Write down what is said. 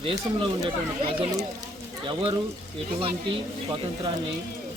దేశంలో ఉండేటువంటి ప్రజలు ఎవరు ఎటువంటి స్వాతంత్రాన్ని.